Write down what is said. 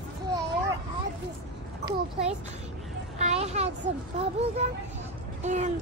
Today we're at this cool place. I had some bubble gum and